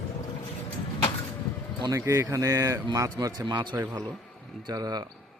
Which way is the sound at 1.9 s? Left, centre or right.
Right.